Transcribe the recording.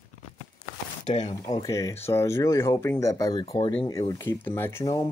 Damn, okay, so I was really hoping that by recording it would keep the metronome.